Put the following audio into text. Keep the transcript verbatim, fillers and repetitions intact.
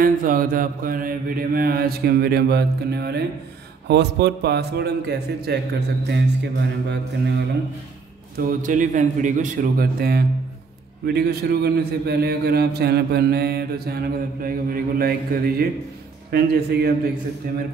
स्वागत है आपका नए वीडियो में। आज के हम वीडियो में बात करने वाले हैं हॉटस्पॉट पासवर्ड हम कैसे चेक कर सकते हैं, इसके बारे में बात करने वाला हूँ। तो चलिए फ्रेंड्स वीडियो को शुरू करते हैं। वीडियो को शुरू करने से पहले अगर आप चैनल पर नए हैं तो चैनल को सब्सक्राइब कर वीडियो को लाइक कर दीजिए। फ्रेंड्स जैसे कि आप देख सकते हैं मेरे।